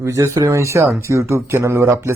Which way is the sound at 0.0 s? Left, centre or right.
Centre.